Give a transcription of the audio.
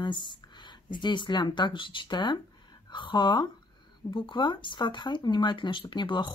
Здесь лям также читаем. Ха, буква с фатхой. Внимательно, чтобы не было.